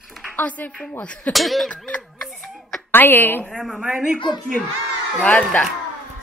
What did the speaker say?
Asta e frumos. Aie. Mamaie, nu-i copil. Ba da.